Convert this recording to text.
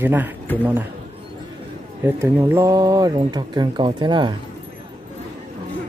Thế nào tụi nó nè thế tụi nó lo rong trọc cần cầu thế nào.